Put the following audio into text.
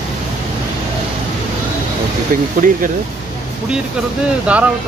Okay, இப்போ இங்கே குடியிருக்கிறது? குடியிருக்கிறது தாராபுரத்தில்.